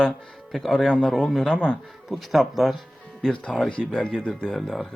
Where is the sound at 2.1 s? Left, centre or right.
Centre.